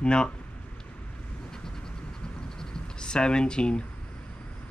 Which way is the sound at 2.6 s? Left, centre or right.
Left.